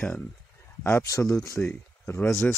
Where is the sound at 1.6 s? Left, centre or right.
Left.